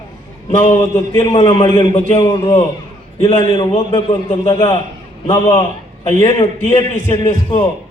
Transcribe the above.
ನಾವು ಅವತ್ತು ತೀರ್ಮಾನ ಮಾಡ್ಕೊಂಡು ಬಚ್ಚೇಗೌಡರು ಇಲ್ಲ ನೀನು ಹೋಗ್ಬೇಕು ಅಂತಂದಾಗ ನಾವು ಏನು TAPCMSಗೂ.